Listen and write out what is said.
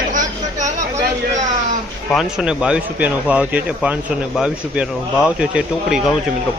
522 રૂપિયાનો ભાવ થયો છે. 522 રૂપિયાનો ભાવ થયો છે. ટુકડી ઘઉં છે મિત્રો.